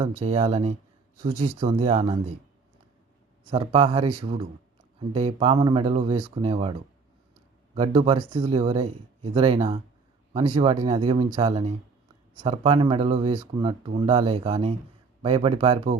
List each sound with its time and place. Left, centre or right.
0.0 s speech: centre
3.4 s speech: centre